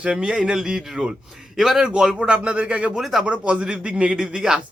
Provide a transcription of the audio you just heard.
Mia in a lead role. এবারের গল্পটা আপনাদেরকে আগে বলি, তারপরে পজিটিভ দিক নেগেটিভ দিকে আসছি।